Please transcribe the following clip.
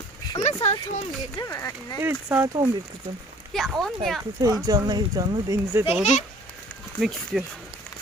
Ama saat 11 değil mi anne? Evet, saat 11 kızım. Ya 10 ya. Herkes heyecanlı heyecanlı denize doğru gitmek istiyor.